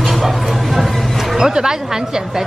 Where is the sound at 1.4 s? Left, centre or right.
Right.